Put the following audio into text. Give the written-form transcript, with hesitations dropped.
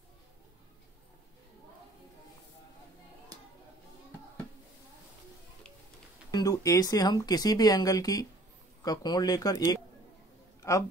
बिंदु ए से हम किसी भी एंगल की का कोण लेकर एक, अब।